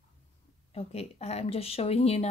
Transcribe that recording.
Okay, I'm just showing you now.